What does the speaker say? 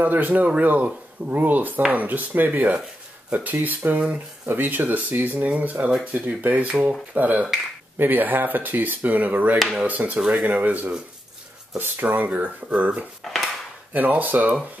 Now, there's no real rule of thumb, just maybe a teaspoon of each of the seasonings. I like to do basil, about maybe a half a teaspoon of oregano, since oregano is a stronger herb. And also,